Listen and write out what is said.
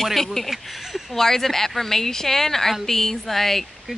Whatever. Words of affirmation are things like,